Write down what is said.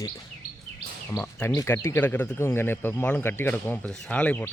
ஆமாம், தண்ணி கட்டி கிடக்கிறதுக்கும் இங்கே பெரும்பாலும் கட்டி கிடக்கும். இப்போ சாலை போட்ட.